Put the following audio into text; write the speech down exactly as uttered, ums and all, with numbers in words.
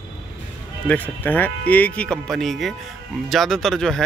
देख सकते हैं एक ही कंपनी के ज़्यादातर जो है।